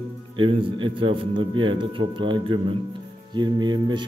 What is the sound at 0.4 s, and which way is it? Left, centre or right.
A man's voice, right.